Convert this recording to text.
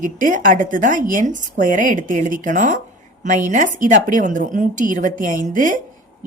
அடுத்துதான் என் ஸ்கொயரை எடுத்து எழுதிக்கணும். மைனஸ் இது அப்படியே வந்துடும் 125.